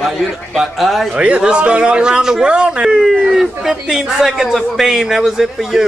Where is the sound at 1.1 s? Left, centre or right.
Centre.